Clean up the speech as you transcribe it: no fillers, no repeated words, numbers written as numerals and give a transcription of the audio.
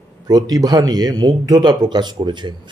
প্রতিভা নিয়ে মুগ্ধতা প্রকাশ করেছেন।